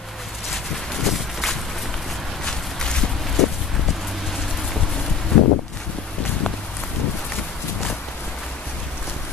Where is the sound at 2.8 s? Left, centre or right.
Centre.